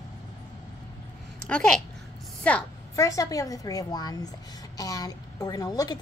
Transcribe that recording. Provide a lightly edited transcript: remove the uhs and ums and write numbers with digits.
Okay, so first up we have the Three of Wands, and we're going to look at